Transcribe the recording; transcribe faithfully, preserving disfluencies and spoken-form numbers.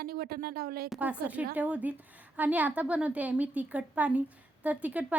आणि वाटाणा लावला आहे. पाच सहा शिट्ट्या होतील आणि आता बनवते आहे मी तिखट पाणी. तर तिखट पाणी.